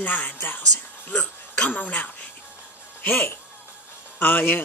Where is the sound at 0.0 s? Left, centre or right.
Left.